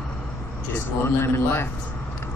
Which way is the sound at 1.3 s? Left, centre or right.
Left.